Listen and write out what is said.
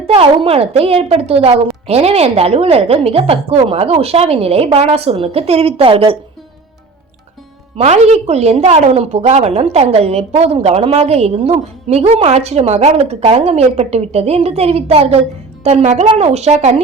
அவமானத்தை ஏற்படுத்துவதாகும். எனவே அந்த அலுவலர்கள் மிக பக்குவமாக உஷாவின் நிலையை பாணாசுரனுக்கு தெரிவித்தார்கள். மாளிகைக்குள் எந்த ஆடவனும் புகாவண்ணம் தங்கள் எப்போதும் கவனமாக இருந்தும் மிகவும் ஆச்சரியமாக அவளுக்கு களங்கம் ஏற்பட்டு விட்டது என்று தெரிவித்தார்கள். தன் மகளான உஷா கன்னி